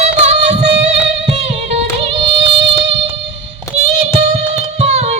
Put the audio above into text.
வாசல் தேடுதே, கீதம்.